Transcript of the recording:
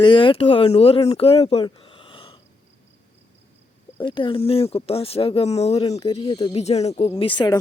હેઠો આવીને હોરન કરે, પણ અટાણે મેં કે 5 વાગ્યામાં હોરન કરીએ તો બીજાને કોઈક બિસાડા.